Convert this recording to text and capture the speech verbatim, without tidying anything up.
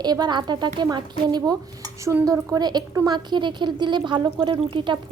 এবার আটাটাকে মাখিয়ে নিব সুন্দর করে। একটু মাখিয়ে রেখে দিলে ভালো করে রুটিটা।